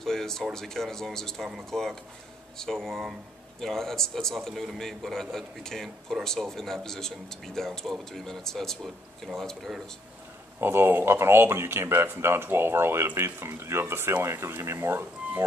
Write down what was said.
Play as hard as they can as long as there's time on the clock. So, you know, that's nothing new to me, but we can't put ourselves in that position to be down 12 with 3 minutes. That's what hurt us. Although up in Albany you came back from down 12 early to beat them, did you have the feeling like it was going to be more